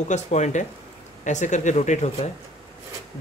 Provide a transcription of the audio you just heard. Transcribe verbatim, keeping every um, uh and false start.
Focus point है, ऐसे करके रोटेट होता है।